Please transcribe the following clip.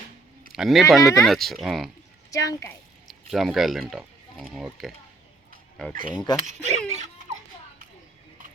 అన్నీ పండ్లు తినచ్చు. జాంకాయ. జామకాయలు తింటావు. ఓకే ఓకే, ఇంకా?